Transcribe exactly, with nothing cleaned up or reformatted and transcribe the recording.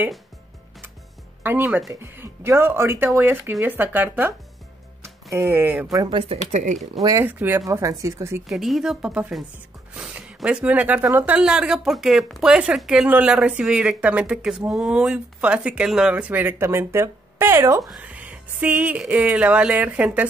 Anímate. Yo ahorita voy a escribir esta carta. Eh, por ejemplo, este, este, voy a escribir a Papa Francisco así: querido Papa Francisco. Voy a escribir una carta no tan larga porque puede ser que él no la reciba directamente, que es muy fácil que él no la reciba directamente, pero sí eh, la va a leer gente.